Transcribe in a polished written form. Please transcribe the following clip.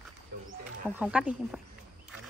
Không, không cắt đi em.